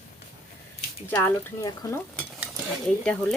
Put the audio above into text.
জাল ওঠেনি এখনো, এইটা হলে।